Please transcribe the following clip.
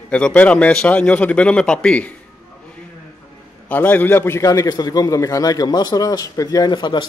Εδώ πέρα μέσα νιώθω ότι μπαίνω με παπί. Αλλά η δουλειά που έχει κάνει και στο δικό μου το μηχανάκι ο μάστορας, παιδιά, είναι φανταστική.